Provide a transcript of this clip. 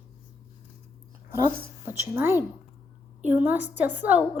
Розпочинаємо. І у нас ця саур.